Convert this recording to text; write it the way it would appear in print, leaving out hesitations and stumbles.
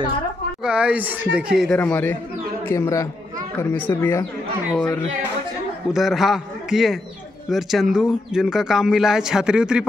Guys देखिए इधर हमारे कैमरा परमेश्वर भैया और उधर हाँ किए उधर चंदू जिनका काम मिला है छतरी उतरी।